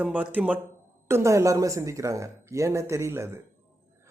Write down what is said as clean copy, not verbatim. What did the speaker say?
பற்றி மட்டும்தான் எல்லாருமே சிந்திக்கிறாங்க. ஏன்னே தெரியல அது.